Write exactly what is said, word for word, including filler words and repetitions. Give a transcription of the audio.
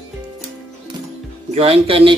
Join करने।